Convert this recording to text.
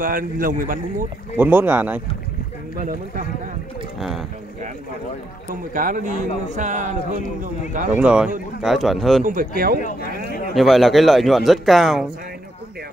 Lồng thì bán 41. 41 ngàn anh. Ba lớn bán cao hơn. À. Không phải cá nó đi xa được hơn, cá đúng rồi, cá chuẩn hơn. Không phải kéo. Như vậy là cái lợi nhuận rất cao.